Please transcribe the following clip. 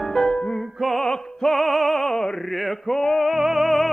Как та река.